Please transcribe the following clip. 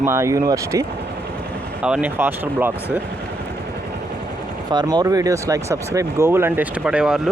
మా యూనివర్సిటీ, అవన్నీ hostel blocks. For more videos like subscribe. గోవులు అంటే ఇష్టపడే వాళ్ళు.